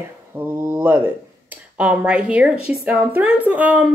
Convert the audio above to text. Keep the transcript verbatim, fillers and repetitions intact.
Love it. Um, right here, she's um, threw in some um.